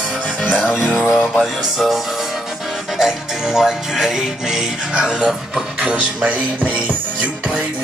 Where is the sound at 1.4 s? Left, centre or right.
Centre.